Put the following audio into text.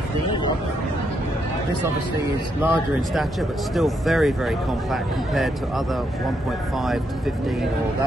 This obviously is larger in stature, but still very, very compact compared to other 1.5 to 15 or that.